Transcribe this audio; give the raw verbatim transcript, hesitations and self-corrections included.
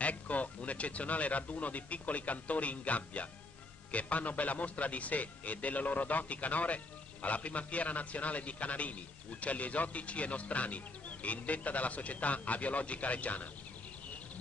Ecco un eccezionale raduno di piccoli cantori in gabbia, che fanno bella mostra di sé e delle loro doti canore alla prima fiera nazionale di canarini, uccelli esotici e nostrani, indetta dalla Società Aviologica Reggiana.